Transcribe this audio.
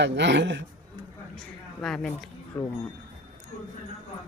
นะ ว่าแม่นกลุ่ม